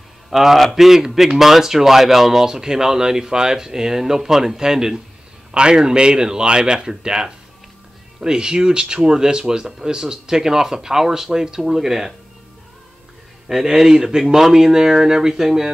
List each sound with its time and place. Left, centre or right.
0.3 s a man's voice: centre
13.5 s a man's voice: centre